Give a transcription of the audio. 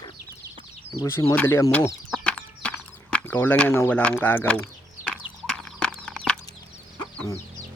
Ubusin mo, dalian mo. Ikaw lang yan, oh, wala kang kaagaw.